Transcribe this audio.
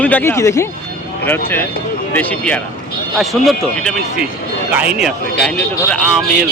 তুমি ব্যাগে কি দেখি? এটা হচ্ছে দেশি পেয়ারা। আর সুন্দর তো। Vitamin C. কাহিনী আছে, কাহিনী হচ্ছে ধরো আমের।